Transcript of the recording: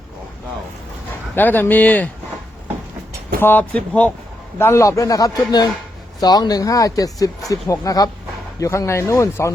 แล้วก็จะมี ขอบ 16 ดันหลอบด้วยนะครับ ชุดหนึ่ง215 70 16 นะครับ อยู่ข้างในนู่น